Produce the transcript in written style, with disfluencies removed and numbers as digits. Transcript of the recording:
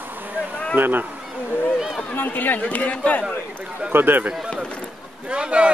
Ναι, ναι. Όπου να τελειώνει, δεν τελειώνει τώρα. Κοντεύει.